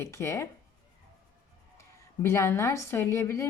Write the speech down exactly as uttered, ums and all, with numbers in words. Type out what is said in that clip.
Peki? Bilenler söyleyebilir.